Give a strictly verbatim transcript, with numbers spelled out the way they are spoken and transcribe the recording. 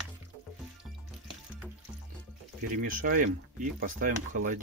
Перемешаем и поставим в холодильник.